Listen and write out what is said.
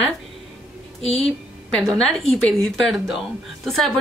Y perdonar y pedir perdón. Tú sabes.